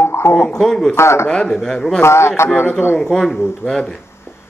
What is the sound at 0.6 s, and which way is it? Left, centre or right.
Speech, centre.